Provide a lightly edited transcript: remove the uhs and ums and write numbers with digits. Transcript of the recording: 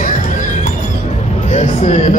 That's it.